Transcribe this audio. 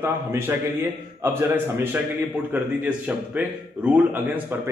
हमेशा के लिए। अब जरा इस हमेशा के लिए पुट कर दीजिए इस शब्द पे, रूल अगेंस्ट।